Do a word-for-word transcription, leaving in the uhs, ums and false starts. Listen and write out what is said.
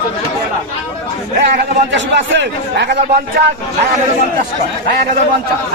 এক হাজার পঞ্চাশ আছে, এক হাজার পঞ্চাশ, এক হাজার পঞ্চাশ, এক হাজার পঞ্চাশ।